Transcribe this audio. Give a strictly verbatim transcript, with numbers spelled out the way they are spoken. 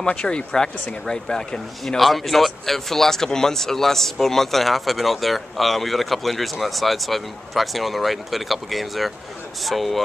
How much are you practicing at right back? And you know, um, you know, for the last couple months, or last about a month and a half, I've been out there. Um, we've had a couple injuries on that side, so I've been practicing on the right and played a couple games there. So.